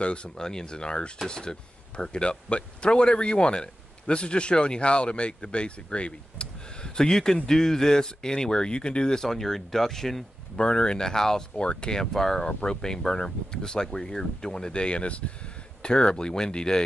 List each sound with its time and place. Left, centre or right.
0.0 s speech: left
0.4 s speech: centre
10.5 s speech: left
12.0 s speech: centre